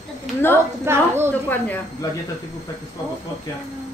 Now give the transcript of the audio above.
No, no, dokładnie. Dla dietetyków takie słabo słodkie.